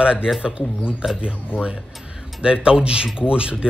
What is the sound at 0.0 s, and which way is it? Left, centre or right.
Speech, right.